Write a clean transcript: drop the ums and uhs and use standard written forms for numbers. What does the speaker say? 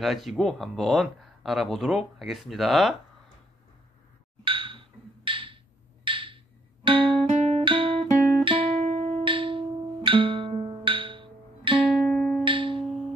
가지고 한번 알아보도록 하겠습니다.